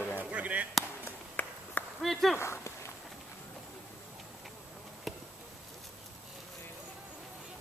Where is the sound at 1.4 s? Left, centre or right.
Left.